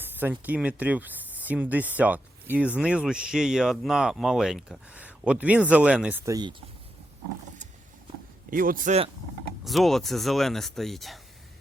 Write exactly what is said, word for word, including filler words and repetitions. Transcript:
Сантиметрів сімдесят. І знизу ще є одна маленька. От він зелений стоїть. І оце золоце зелене стоїть.